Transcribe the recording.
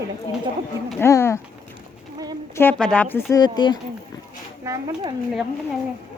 กินก็บ่กิน เออ แค่ประดับซื่อๆติ น้ำมันแหลมมันยังไง